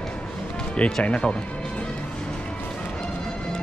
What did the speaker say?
ये China town है।